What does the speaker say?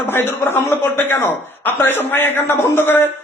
ভাইদের উপর হামলা করবে কেন? আপনারা এসব মায়া কান্না বন্ধ করে।